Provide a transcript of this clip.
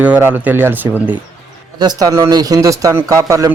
వివరాలు తెలియాల్సి ఉంది. రాజస్థాన్లోని హిందుస్థాన్ కాపర్.